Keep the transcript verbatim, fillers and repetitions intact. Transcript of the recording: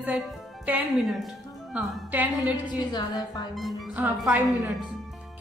Ten minute, हाँ ten minute की ज़्यादा है, फाइव मिनट। हाँ, फाइव मिनट्स।